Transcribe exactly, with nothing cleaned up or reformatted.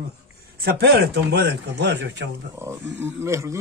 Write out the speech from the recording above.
Sa peletom voden kod Blaževića. Mehru.